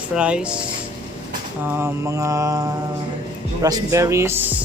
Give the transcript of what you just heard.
Fries, mga raspberries.